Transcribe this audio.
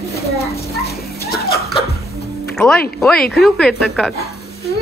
Ой, ой, хрюкает-то как.